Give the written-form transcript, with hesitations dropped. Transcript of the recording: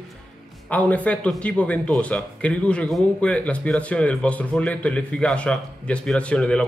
Ha un effetto tipo ventosa che riduce comunque l'aspirazione del vostro folletto e l'efficacia di aspirazione della